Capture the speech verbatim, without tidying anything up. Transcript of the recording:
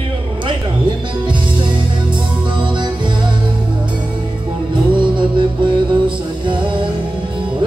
Reina. Y metiste en el fondo de mi alma, por Dios no te puedo sacar. Por